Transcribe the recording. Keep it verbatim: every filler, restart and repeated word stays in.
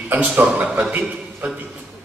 Ens torna petit, petit.